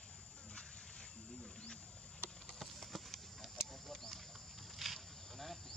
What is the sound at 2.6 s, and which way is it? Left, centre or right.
Clip-clop, centre.